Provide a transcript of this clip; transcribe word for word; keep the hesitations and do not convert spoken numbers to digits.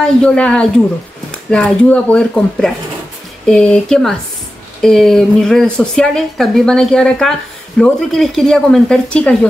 Y yo las ayudo, las ayudo a poder comprar. Eh, ¿Qué más? Eh, mis redes sociales también van a quedar acá. Lo otro que les quería comentar, chicas, yo